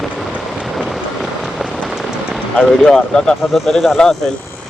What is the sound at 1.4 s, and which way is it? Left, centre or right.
Rain on surface, centre.